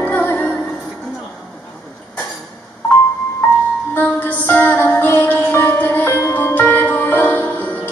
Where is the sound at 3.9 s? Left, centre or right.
Left.